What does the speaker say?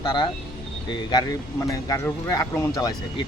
তারা এই গাড়ির মানে গাড়ির উপরে আক্রমণ চালাইছে।